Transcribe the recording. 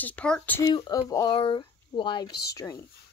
This is part 2 of our live stream.